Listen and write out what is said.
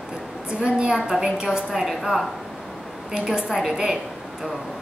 自分に合った勉強スタイルで。